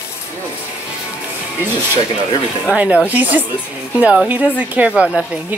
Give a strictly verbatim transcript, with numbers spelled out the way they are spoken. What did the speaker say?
He's just checking out everything. I know. He's just, no, he doesn't care about nothing. He